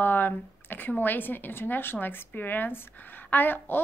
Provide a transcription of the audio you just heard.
accumulating international experience. I